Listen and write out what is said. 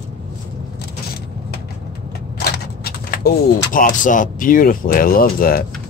Oh, pops off beautifully. I love that.